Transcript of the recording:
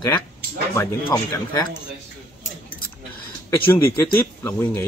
Khác và những phong cảnh khác. Cái chuyến đi kế tiếp là Nguyên nghĩ.